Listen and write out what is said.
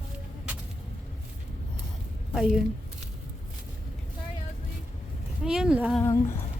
Ayun. Ayun lang.